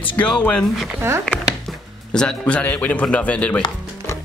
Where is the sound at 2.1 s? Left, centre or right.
Centre.